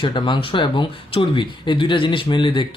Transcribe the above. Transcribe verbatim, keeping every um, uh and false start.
বিষয়টা, মাংস এবং চর্বি, এই দুইটা জিনিস মেনলি দেখতে।